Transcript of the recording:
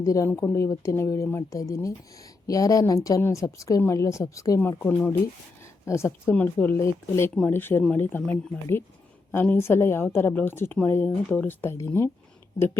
ಇದ್ದೀರಾ ಅಂದ್ಕೊಂಡು ಇವತ್ತಿನ ವೀಡಿಯೋ ಮಾಡ್ತಾಯಿದ್ದೀನಿ. ಯಾರ್ಯಾರು ನನ್ನ ಚಾನಲ್ ಸಬ್ಸ್ಕ್ರೈಬ್ ಮಾಡಿಲ್ಲ, ಸಬ್ಸ್ಕ್ರೈಬ್ ಮಾಡ್ಕೊಂಡು ನೋಡಿ. ಸಬ್ಸ್ಕ್ರೈಬ್ ಮಾಡ್ಕೊಂಡು ಲೈಕ್ ಮಾಡಿ, ಶೇರ್ ಮಾಡಿ, ಕಮೆಂಟ್ ಮಾಡಿ. ನಾನು ಈ ಸಲ ಯಾವ ಥರ ಬ್ಲೌಸ್ ಸ್ಟಿಚ್ ಮಾಡಿದ್ದೀನಿ ತೋರಿಸ್ತಾ ಇದ್ದೀನಿ. ಇದು.